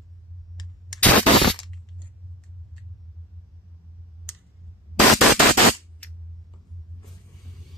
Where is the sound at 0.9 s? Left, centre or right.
Centre.